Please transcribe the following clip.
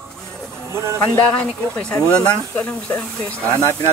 Handa nga ni Cookie. Sabi ko, Muna na. gusto anong gusto ng pwesto. Hanapin natin.